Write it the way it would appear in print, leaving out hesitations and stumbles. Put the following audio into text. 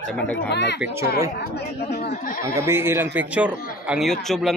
Sa man daghanag picture oy. Ang gabi ilang picture, ang YouTube lang.